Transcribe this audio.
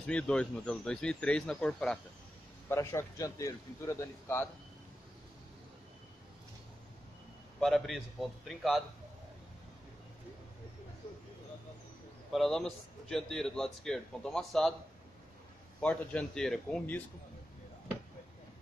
2002, modelo 2003, na cor prata. Para-choque dianteiro, pintura danificada. Para-brisa, ponto trincado. Paralamas dianteira do lado esquerdo, ponto amassado. Porta dianteira com risco.